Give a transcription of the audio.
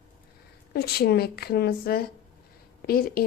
3 ilmek kırmızı, 1.